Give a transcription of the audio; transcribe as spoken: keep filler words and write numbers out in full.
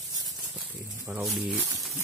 Seperti ini. Kalau di